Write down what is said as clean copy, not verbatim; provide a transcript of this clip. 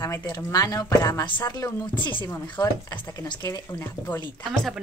A meter mano para amasarlo muchísimo mejor hasta que nos quede una bolita. Vamos a poner